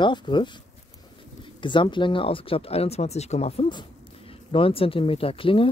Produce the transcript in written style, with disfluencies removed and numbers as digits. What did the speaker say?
Scharfgriff, Gesamtlänge ausgeklappt 21,5, 9 cm Klinge.